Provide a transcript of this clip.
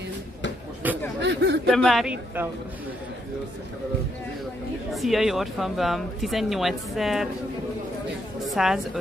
Te már ittam. Szia, Jorfanban! 18.100.